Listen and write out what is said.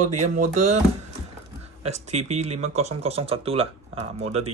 Dia model STP 5001 lah. Model.